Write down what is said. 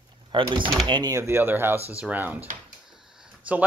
Hardly see any of the other houses around. So